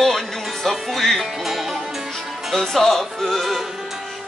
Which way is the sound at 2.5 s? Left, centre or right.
Centre.